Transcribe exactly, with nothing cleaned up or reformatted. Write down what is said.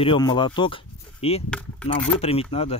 Берем молоток, и нам выпрямить надо.